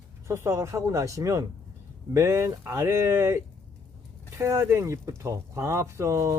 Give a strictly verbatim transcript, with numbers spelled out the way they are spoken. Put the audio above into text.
첫 수확을 하고 나시면 맨 아래 퇴화된 잎부터 광합성.